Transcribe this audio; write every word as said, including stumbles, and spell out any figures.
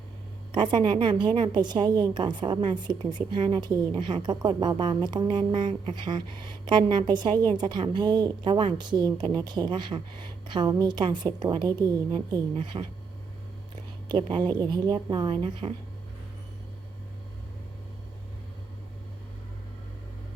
ก็จะแนะนำให้นำไปแช่เย็นก่อนสักประมาณ สิบถึงสิบห้า นาทีนะคะ ก็กดเบาๆไม่ต้องแน่นมากนะคะ การนำไปแช่เย็นจะทำให้ระหว่างครีมกับเนื้อเค้กอะค่ะ เขามีการเซ็ตตัวได้ดีนั่นเองนะคะ เก็บรายละเอียดให้เรียบร้อยนะคะ